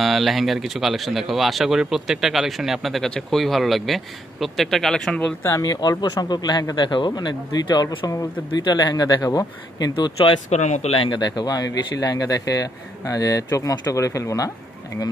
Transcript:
লেহেঙ্গার কিছু কালেকশন দেখাবো। আশা করি প্রত্যেকটা কালেকশনই আপনাদের কাছে খুবই ভালো লাগবে। প্রত্যেকটা কালেকশন বলতে আমি অল্প সংখ্যক লেহেঙ্গা দেখাবো, মানে দুইটা, অল্প সংখ্যক বলতে দুইটা লেহেঙ্গা দেখাবো, কিন্তু চয়েস করার মতো লেহেঙ্গা দেখাবো। আমি বেশি লেহেঙ্গা দেখে যে চোখ নষ্ট করে ফেলবো না, একদম।